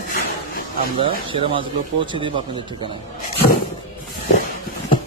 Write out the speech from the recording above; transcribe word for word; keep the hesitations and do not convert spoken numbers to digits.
আমরা সেরা মাছগুলো পৌঁছে দিব আপনাদের ঠিকানায়।